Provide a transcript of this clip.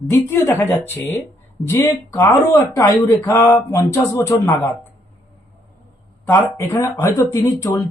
দ্বিতীয় দেখা যাচ্ছে যে কারো একটা আয়ুরেখা 50 বছর নাগাদ, তার এখানে হয়তো তিনি